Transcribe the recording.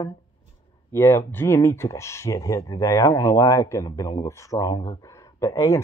Yeah, GME took a shit hit today. I don't know why. It could have been a little stronger. But